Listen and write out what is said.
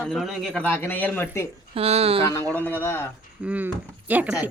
అందులోనూ ఇంక ఇక్కడ దాకా వేయాలి మట్టి. కన్నం కూడా ఉంది కదా. ఎక్కడ?